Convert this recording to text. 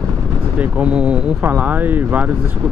Você tem como um falar e vários escutar.